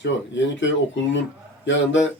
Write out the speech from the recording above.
Yeniköy Okulu'nun yanında.